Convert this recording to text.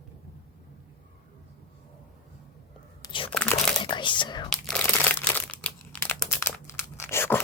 죽은 벌레가 있어요. 죽은.